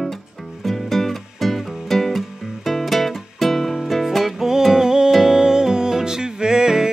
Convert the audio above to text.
Foi bom te ver.